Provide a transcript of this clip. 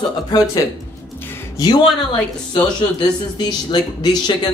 So a pro tip, you want to like social distance these chickens.